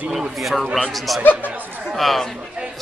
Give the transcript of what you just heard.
Fur rugs and stuff like that.